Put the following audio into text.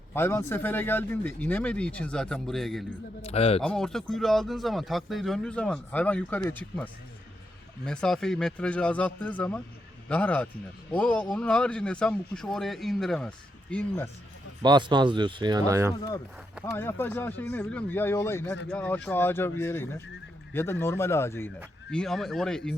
Hayvan sefere geldiğinde inemediği için zaten buraya geliyor. Evet. Ama orta kuyruğu aldığın zaman, taklayı döndüğü zaman hayvan yukarıya çıkmaz. Mesafeyi, metrajı azalttığı zaman daha rahat iner. Onun haricinde sen bu kuşu oraya indiremez. İnmez. Basmaz diyorsun yani ayağım. Basmaz abi. Ha, yapacağı şey ne biliyor musun? Ya yola iner ya şu ağaca bir yere iner. Ya da normal ağaca iner. Ama oraya.